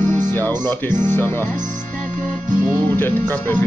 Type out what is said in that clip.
Ja unohdin sanoa uudet.